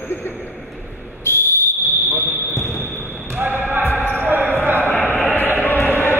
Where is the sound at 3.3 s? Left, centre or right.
Right.